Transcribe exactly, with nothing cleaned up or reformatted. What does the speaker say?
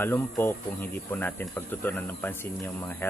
Malumpo kung hindi po natin pagtutunan ng pansin yung mga health.